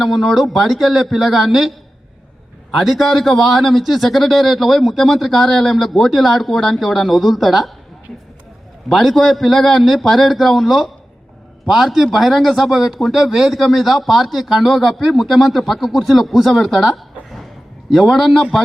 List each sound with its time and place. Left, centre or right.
0.0 s speech: centre
2.7 s speech: centre
8.9 s a man's voice: centre